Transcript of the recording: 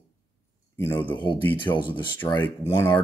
You know, the whole details of the strike. One